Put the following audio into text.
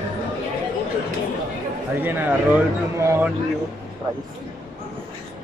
Alguien agarró el plumón, rayos.